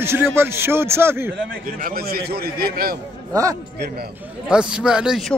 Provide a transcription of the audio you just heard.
اليوم الشهود صافي. دير معاهم الزيتوني، دير معاهم. ها؟ دير معاهم. اسمع لي شوف.